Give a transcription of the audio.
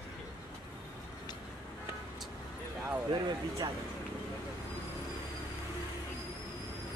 क्या हो रहा है? पीछे आ।